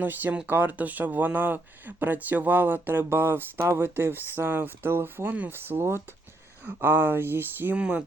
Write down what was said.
Сім-карту, щоб вона працювала, треба вставити все в телефон, в слот, а eSIM.